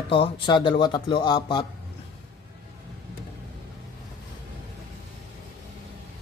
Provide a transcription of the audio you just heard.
Ito, isa, dalawa, tatlo, apat.